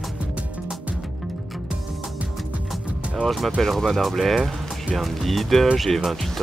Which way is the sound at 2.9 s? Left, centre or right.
Right.